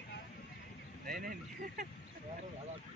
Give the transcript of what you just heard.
नाही नाही.